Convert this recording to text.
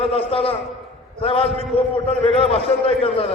असताना साहेब, आज मी खूप मोठं वेगळं भाषण नाही करणार.